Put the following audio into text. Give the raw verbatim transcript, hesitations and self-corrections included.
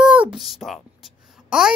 Curb stomped. I